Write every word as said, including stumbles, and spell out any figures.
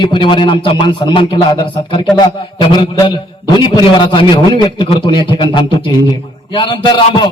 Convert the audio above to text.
परिवाराने आमचा मान सन्मान केला, आदर सत्कार केला, त्याबद्दल दोन्ही परिवाराचा आम्ही ऋण व्यक्त करतो आणि या ठिकाणी थांबतो. जय हिंद, जय महाराष्ट्र. यानंतर रामभाऊ.